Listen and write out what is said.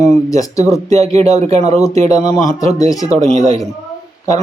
Just വൃത്തിയാക്കിയിടുക, ഒരു കിണർ കുത്തിയിടുക എന്ന് മാത്രം ഉദ്ദേശിച്ച് തുടങ്ങിയതായിരുന്നു. കാരണം.